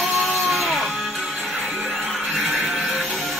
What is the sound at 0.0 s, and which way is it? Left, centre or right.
Music, centre.